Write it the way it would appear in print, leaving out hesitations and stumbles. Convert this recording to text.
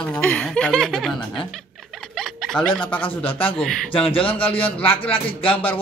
Kamu, kalian gimana? Kalian apakah sudah tangguh? Jangan-jangan kalian laki-laki gambar.